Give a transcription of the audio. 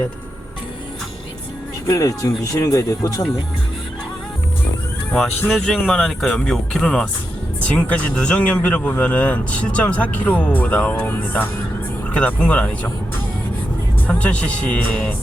피글렛 지금 미슐린 가이드에 꽂혔네. 와, 시내 주행만 하니까 연비 5km 나왔어. 지금까지 누적 연비를 보면은 7.4km 나옵니다. 그렇게 나쁜 건 아니죠. 3000cc에.